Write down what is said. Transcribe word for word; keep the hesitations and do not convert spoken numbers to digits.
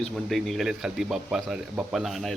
मंडळी निघालेत खालती बाप्पा बाप्पाला आणायला.